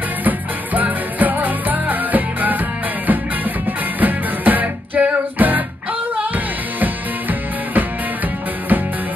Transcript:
Rock your body right. 'Cause Black Jam's back, alright.